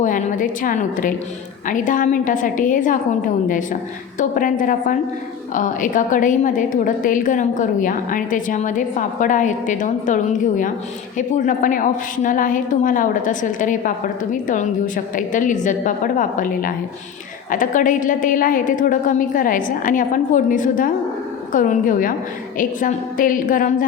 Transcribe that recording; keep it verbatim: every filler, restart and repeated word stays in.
पोह्यांमध्ये छान उतरेल आणि दहा मिनटासाठी हे झाकून ठेवून द्यायचं. तोपर्यंत आपण एका कढईमध्ये थोडं तेल गरम करूया आणि त्याच्यामध्ये पापड आहेत ते दोन तळून घेऊया. हे पूर्णपणे ऑप्शनल आहे, तुम्हाला आवडत असेल तर हे पापड तुम्ही तळून घेऊ शकता. इथं लिज्जत पापड वापरलेला आहे. आता कढईतलं तेल आहे ते थोडं कमी करायचं आणि आपण फोडणीसुद्धा करून घेऊया. एक चम तेल गरम झालं.